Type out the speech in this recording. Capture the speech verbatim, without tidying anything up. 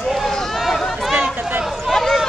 Es que.